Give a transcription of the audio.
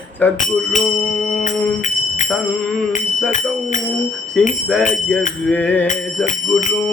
சத்குரு சந்ததம் சிந்தையரே சத்குரு.